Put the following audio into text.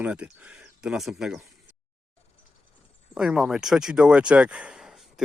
Monety. Do następnego. No i mamy trzeci dołeczek.